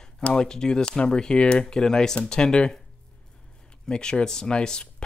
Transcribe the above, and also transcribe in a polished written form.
I like to do this number here, get it nice and tender. Make sure it's nice.